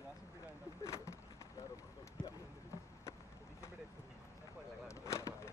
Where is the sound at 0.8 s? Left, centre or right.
Left.